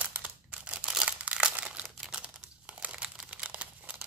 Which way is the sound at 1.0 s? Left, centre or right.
Right.